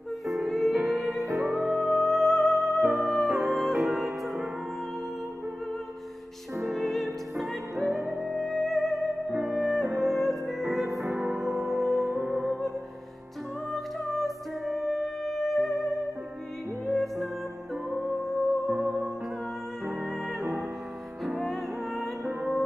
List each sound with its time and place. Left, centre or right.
0.5 s music: centre
1.4 s music: centre
2.0 s music: centre
6.7 s music: centre
8.1 s music: centre
8.4 s music: centre
11.1 s music: right
11.8 s music: centre
12.1 s music: right
13.7 s music: centre
16.9 s music: centre
18.7 s music: centre
20.1 s music: centre